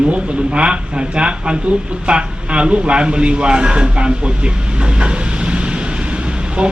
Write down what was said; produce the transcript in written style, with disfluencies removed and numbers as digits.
นุปตุมพะสาจะพันธุพุตตะอาลูกหลานบริวารโครงการโปรเจกต์ โครง